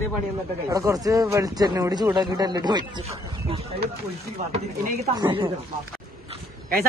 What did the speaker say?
അവിടെ കുറച്ച് വെളിച്ചെണ്ണ കൂടി ചൂടാക്കിയിട്ട് എല്ലാം വെച്ചു.